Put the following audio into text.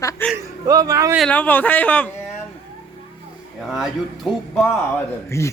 โอ้ มาไม่แล้ว เว้าไทยพร้อม แม่น หายูทูบบ้าว่าซั่น